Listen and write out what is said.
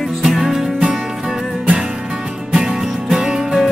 To defend. Don't let.